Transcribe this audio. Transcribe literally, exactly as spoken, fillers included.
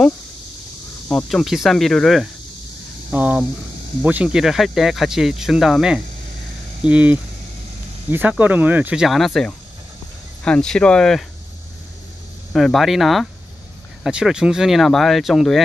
어, 좀 비싼 비료를 어, 모심기를 할 때 같이 준 다음에 이 이삭거름을 주지 않았어요. 한 칠월 말이나 칠월 중순이나 말 정도에.